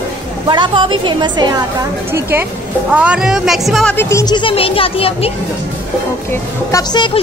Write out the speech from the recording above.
वड़ा पाव भी फेमस है यहाँ का, ठीक है। और मैक्सिमम अभी तीन चीज़ें मेन जाती है अपनी। ओके, कब से?